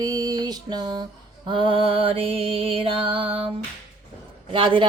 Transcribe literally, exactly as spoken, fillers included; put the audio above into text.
Krishna Hare Ram. Radhe.